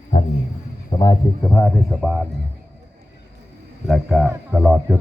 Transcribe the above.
ท่านสมาชิกสภาเทศบาล และก็ตลอดจน